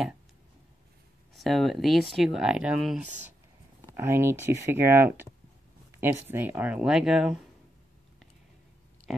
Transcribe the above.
So these two items, I need to figure out if they are Lego.